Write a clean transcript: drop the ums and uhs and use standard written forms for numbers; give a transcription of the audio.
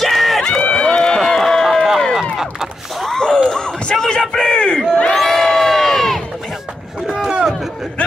Ça vous a plu? Le